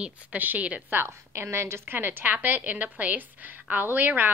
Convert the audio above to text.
Meets the shade itself, and then just kind of tap it into place all the way around.